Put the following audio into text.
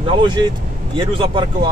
Naložit, jedu zaparkovat.